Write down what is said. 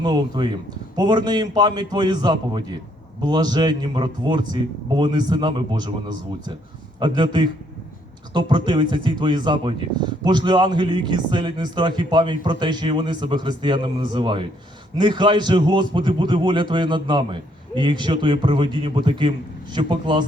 Новим Твоїм. Поверни їм пам'ять Твої заповіді. Блаженні миротворці, бо вони синами Божими назвуться. А для тих, хто противиться цій Твоїй заповіді, пошли ангелів, які зселять не страх і пам'ять про те, що і вони себе християнами називають. Нехай же, Господи, буде воля Твоя над нами. І якщо Твоє провидіння буде таким, що покласти